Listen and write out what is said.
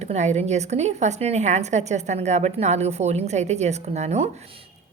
Iron చేసుకుని first నేను hands cut చేస్తాను కాబట్టి 4 ఫోల్డింగ్స్ అయితే చేసుకున్నాను.